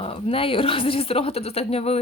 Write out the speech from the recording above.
В неї розріз рота достатньо великий.